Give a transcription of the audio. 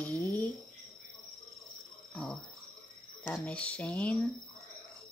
Ó, tá mexendo.